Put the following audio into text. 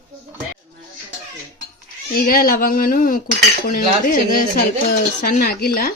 ಈಗ ಲವಂಗನು ಕುಟ್ಟಿಟ್ಕೊಂಡೆ ನೋಡ್ರಿ, ಅದು ಸ್ವಲ್ಪ ಸಣ್ಣ ಆಗಿಲ್ಲ.